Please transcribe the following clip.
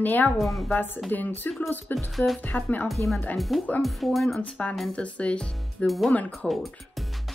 Ernährung, was den Zyklus betrifft, hat mir auch jemand ein Buch empfohlen und zwar nennt es sich The Woman Code.